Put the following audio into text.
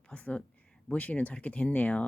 벌써 모시는 저렇게 됐네요.